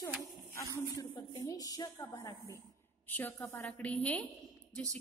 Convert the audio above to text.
अब हम शुरू करते हैं श का बाराखड़ी। श का बाराखड़ी है जैसे।